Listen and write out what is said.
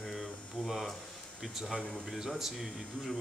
Була під загальною мобілізацією і дуже.